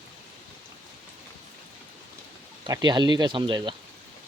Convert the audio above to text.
काठी हल्ली काय समजायचा.